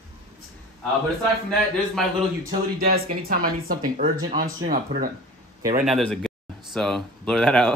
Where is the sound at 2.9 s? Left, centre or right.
Right.